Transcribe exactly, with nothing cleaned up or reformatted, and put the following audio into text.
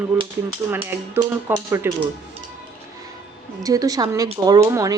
কিন্তু মানে একদম কমফোর্টেবল। যেহেতু সামনে গরম অনেক।